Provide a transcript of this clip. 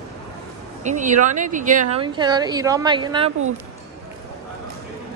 این ایرانه دیگه، همین کنار ایران مگه نبود؟